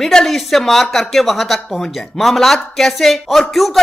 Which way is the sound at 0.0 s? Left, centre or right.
Centre.